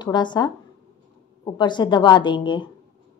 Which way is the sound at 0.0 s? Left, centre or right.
Centre.